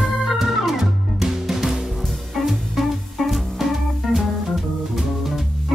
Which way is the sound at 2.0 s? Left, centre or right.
Centre.